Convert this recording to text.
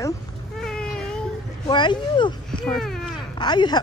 Where are you? Where are you? Have